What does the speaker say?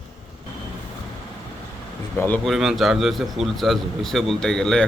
বেশ ভালো পরিমাণ চার্জ হয়েছে, ফুল চার্জ হয়েছে বলতে গেলে।